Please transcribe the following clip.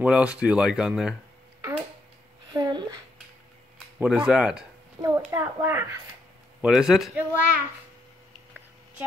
What else do you like on there? What is that? No, it's not giraffe. What is it? Giraffe.